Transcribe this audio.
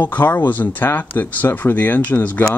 Whole car was intact except for the engine is gone.